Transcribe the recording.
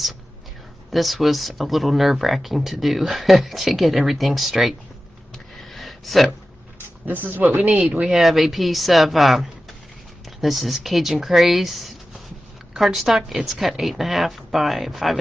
This was a little nerve-wracking to do to get everything straight. So this is what we need. We have a piece of this is Cajun Craze cardstock. It's cut 8.5 by 5.